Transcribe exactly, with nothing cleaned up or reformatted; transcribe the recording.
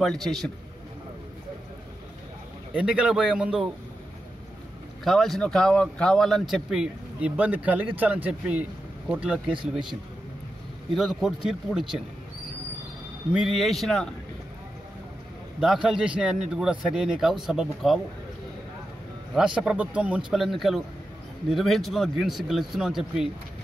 వాళ్ళు చేసిండ్రు. ఎన్నికలకు పోయే ముందు కావాల్సిన కావా కావాలని చెప్పి ఇబ్బంది కలిగించాలని చెప్పి కోర్టులో కేసులు వేసిండ్రు. ఈరోజు కోర్టు తీర్పు కూడా ఇచ్చింది. మీరు చేసిన దాఖలు చేసిన అన్నిటి కూడా సరైనవి కావు, సబబు కావు. రాష్ట్ర ప్రభుత్వం మున్సిపల్ ఎన్నికలు నిర్వహించుకున్న గ్రీన్ సిగ్నల్ ఇస్తున్నామని చెప్పి.